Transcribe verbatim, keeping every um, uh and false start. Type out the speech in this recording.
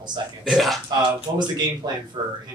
Seconds. Yeah. Uh, what was the game plan for